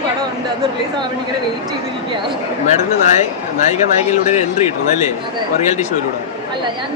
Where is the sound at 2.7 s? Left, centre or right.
Left.